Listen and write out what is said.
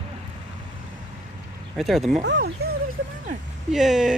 Right there, the Oh, yeah, there's the monarch. Yay!